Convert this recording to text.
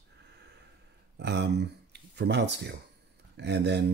for mild steel. And then